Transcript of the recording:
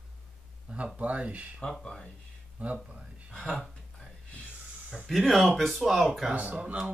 Rapaz. Rapaz. Rapaz. Rapaz. Opinião pessoal, cara. Pessoal, não.